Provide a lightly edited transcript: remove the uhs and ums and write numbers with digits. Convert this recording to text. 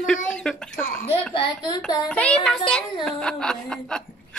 Goodbye, goodbye. Goodbye.